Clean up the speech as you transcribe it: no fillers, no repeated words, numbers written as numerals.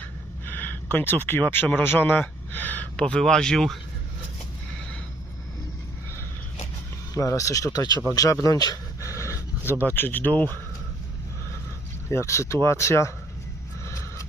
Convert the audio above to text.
Końcówki ma przemrożone, powyłaził. Zaraz coś tutaj trzeba grzebnąć, zobaczyć dół, jak sytuacja.